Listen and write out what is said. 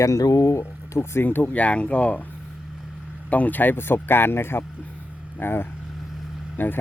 ยนรู้ทุกสิ่งทุกอย่างก็ ต้องใช้ประสบการณ์นะครับ